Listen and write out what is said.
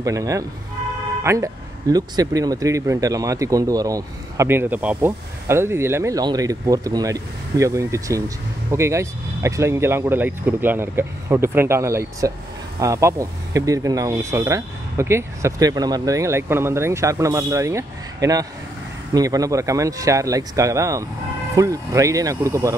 பண்ணுங்கள். And looks எப்படி நம்ம 3D பிரிண்டரில் மாற்றி கொண்டு வரோம் அப்படின்றத பார்ப்போம். அதாவது இது எல்லாமே லாங் ரைடுக்கு போகிறதுக்கு முன்னாடி we are going to change. Okay guys, ஆக்சுவலாக இங்கெல்லாம் கூட லைட்ஸ் கொடுக்கலான்னு இருக்கேன், ஒரு டிஃப்ரெண்ட்டான லைட்ஸை பார்ப்போம் எப்படி இருக்குன்னு நான் உங்களுக்கு சொல்கிறேன். ஓகே, சப்ஸ்கிரைப் பண்ண மறந்துடாதீங்க, லைக் பண்ண மறந்துடாதீங்க, ஷேர் பண்ண மறந்துடாதீங்க. ஏன்னா நீங்கள் பண்ண போகிற கமெண்ட், ஷேர், லைக்ஸ்க்காக தான் ஃபுல் ரைடே நான் கொடுக்க போகிறேன்.